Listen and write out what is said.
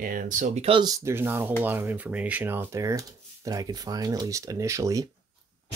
And so because there's not a whole lot of information out there that I could find, at least initially,